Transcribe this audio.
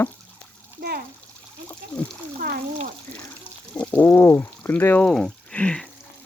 네. 그거 아닌 것 같아요. 오, 근데요.